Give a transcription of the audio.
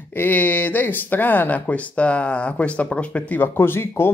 Ed è strana questa prospettiva, così come